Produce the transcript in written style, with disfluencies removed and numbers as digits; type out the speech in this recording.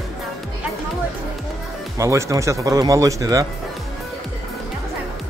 Молочный, мы сейчас попробуем молочный, да?